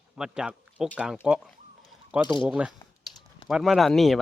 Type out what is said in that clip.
วัดจากอกกลางเกาะ เกาะตรงอกนะ วัดมาด้านนี้